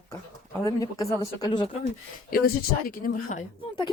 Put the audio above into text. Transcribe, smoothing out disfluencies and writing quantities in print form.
Але мені показали, що калюжа крові, і лежить шарик і не моргає. Ну, так.